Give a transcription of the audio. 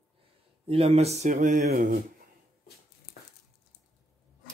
Il a macéré.